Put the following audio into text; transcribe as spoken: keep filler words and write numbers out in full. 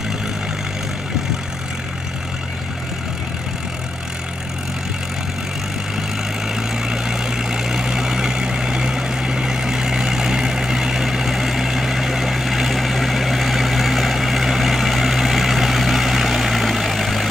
(no speech)